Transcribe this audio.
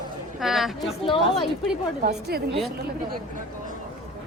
ஸ்லோவா இப்படி போடு. ஃபர்ஸ்ட் எதுவுமே.